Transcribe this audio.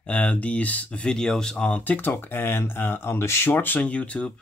these videos on TikTok and on the shorts on YouTube.